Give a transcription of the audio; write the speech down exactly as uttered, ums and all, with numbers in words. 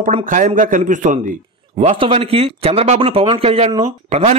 ఖాయంగా కనిపిస్తోంది. వాస్తవానికి చంద్రబాబును పవన్ కళ్యాణ్ ను ప్రధాని